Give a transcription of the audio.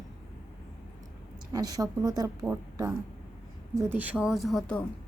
আর সফলতার পথটা যদি সহজ হতো।